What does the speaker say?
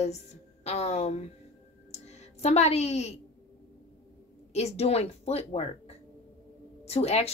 Somebody is doing footwork to actually.